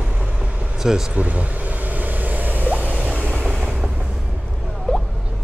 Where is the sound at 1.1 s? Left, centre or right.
Right.